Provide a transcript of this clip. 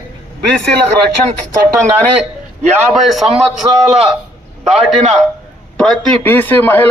బీసీలకు రక్షణ చట్టం కానీ 50 సంవత్సరాల దాటిన ప్రతి బీసీ మహిళ.